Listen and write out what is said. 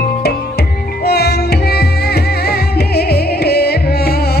Wong.